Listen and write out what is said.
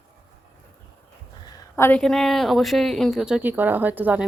আর এখানে অবশ্যই in future কী করা হয় তো জানেন।